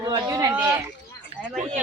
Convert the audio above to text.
อยู่นั่นเด้